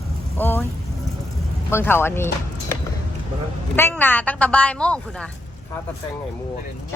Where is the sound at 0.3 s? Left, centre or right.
Centre.